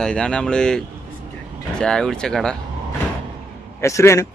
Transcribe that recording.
ഇതാണ് നമ്മൾ ചായ കുടിച്ച കട. എസ്രിയാನು.